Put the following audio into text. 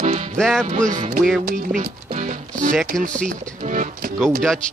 That was where we'd meet. Second seat, go Dutch.